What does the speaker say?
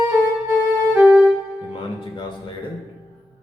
ఈ మా నుంచి గా స్లైడ్.